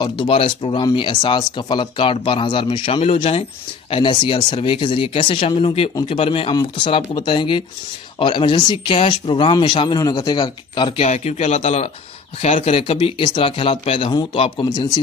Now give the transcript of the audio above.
और दोबारा इस प्रोग्राम में एहसास कफ़ालत कार्ड 12,000 में शामिल हो जाएँ। NICR सर्वे के ज़रिए कैसे शामिल होंगे, उनके बारे में हम मुख्तसर आपको बताएंगे। और emergency cash programme में शामिल होने का तरीका कार क्या है, क्योंकि अल्लाह ताला खैर करे कभी इस तरह के हालात पैदा हों तो आपको इमरजेंसी।